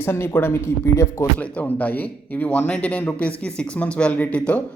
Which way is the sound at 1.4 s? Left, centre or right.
Left.